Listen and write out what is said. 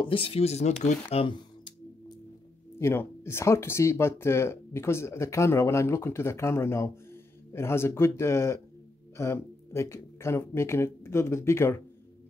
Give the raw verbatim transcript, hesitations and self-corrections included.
This fuse is not good. Um, you know, it's hard to see, but uh, because the camera, when I'm looking to the camera now, it has a good, uh, um, like kind of making it a little bit bigger.